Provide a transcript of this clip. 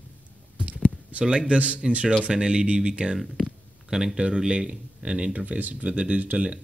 So like this, instead of an LED, we can connect a relay and interface it with the digital